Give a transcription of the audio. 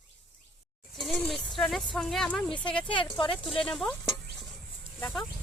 চিনির মিশ্রণের সঙ্গে আমার মিশে গেছে, এরপরে তুলে নেব। দেখো।